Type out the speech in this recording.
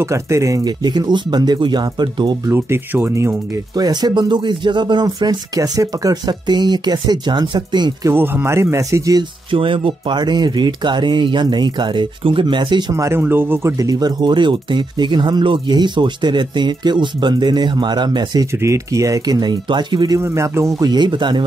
करते रहेंगे, लेकिन उस बंदे को यहाँ पर दो blue tick show नहीं होंगे। तो ऐसे बंदों को इस जगह पर हम फ्रेंड्स कैसे पकड़ सकते हैं या कैसे जान सकते हैं कि वो हमारे मैसेजेस जो हैं वो पढ़ रहे हैं, रीड कर रहे हैं या नहीं कर रहे, क्योंकि मैसेज हमारे उन लोगों को डिलीवर हो रहे होते हैं, लेकिन हम लोग यही सोचते रहते हैं कि उस बंदे ने हमारा मैसेज रीड किया है कि नहीं। तो आज की वीडियो में मैं आप लोगों को यही बताने